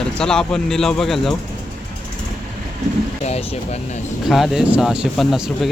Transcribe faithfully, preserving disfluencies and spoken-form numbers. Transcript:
तर चला, आपण निलाव बघायला जाऊ. सहाशे पन्नास. खाद आहे, सहाशे पन्नास रुपये.